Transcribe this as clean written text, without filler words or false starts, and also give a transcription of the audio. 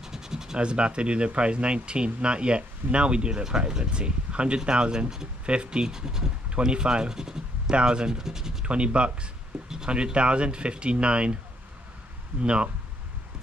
I was about to do the prize. 19, not yet. Now we do the prize. Let's see. 100,000, 50, 25,000, 20 bucks, 100,000, 59. No.